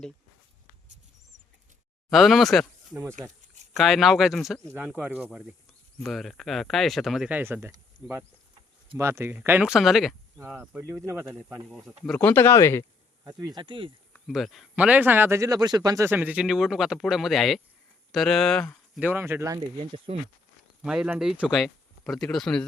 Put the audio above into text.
दादा नमस्कार. नमस्कार. काय नाव काय तुमचं? जानको हरिबा पारदे. बरं, काय आहे शेतामध्ये काय आहे सध्या? भात. भात आहे का? काय नुकसान झालं का? हा, पडली होती ना भाताला पाणी पावसात. बरं, कोणतं गाव आहे हे? हातवीज. बरं, मला एक सांगा, आता जिल्हा परिषद पंचायत समितीची निवडणूक आता पुण्यामध्ये आहे, तर देवराम शेठ लांडे यांच्या सून माई लांडे इच्छुक आहे, परत तिकडे सुनीता.